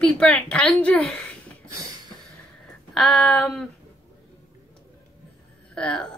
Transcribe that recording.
Brent Kendrick.